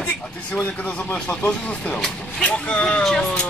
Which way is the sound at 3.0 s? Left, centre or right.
Centre.